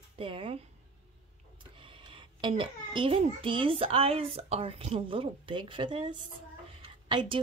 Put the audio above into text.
There. And even these eyes are a little big for this. I do